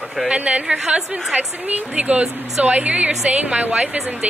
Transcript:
Okay. And then her husband texted me. He goes, so I hear you're saying my wife is in